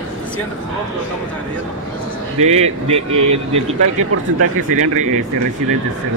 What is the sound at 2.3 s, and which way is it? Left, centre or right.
A man's voice, centre.